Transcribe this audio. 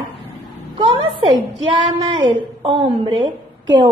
¿Cómo se llama el hombre que